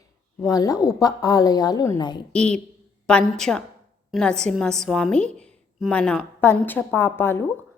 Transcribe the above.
వాళ్ళ ఉప ఆలయాలు ఉన్నాయి. ఈ పంచ నరసింహస్వామి మన పంచపాపాలు.